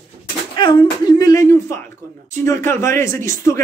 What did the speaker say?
È il Millennium Falcon. Signor Calvarese di sto